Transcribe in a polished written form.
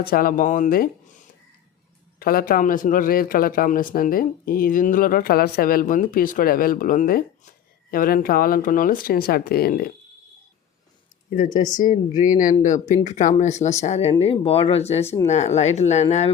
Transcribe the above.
చాలా బాగుంది. Colour combination కూడా rare colour combination అండి. ఇది ఇందులో కూడా కలర్స్ అవైలబుల్ ఉంది, పీస్ కూడా అవైలబుల్ ఉంది. ఎవరైనా కావాలనుకున్న వాళ్ళు స్క్రీన్ షాట్ తీయండి. ఇది వచ్చేసి green and pink కాంబినేషన్లో శారీ అండి. బార్డర్ వచ్చేసి లైట్ నావీ.